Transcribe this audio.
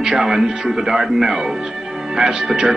Challenge through the Dardanelles, past the Turkish.